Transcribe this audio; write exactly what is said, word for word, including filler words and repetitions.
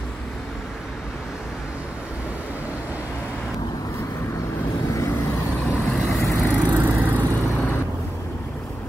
(no speech)